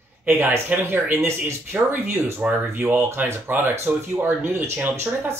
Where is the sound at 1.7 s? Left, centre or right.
Centre.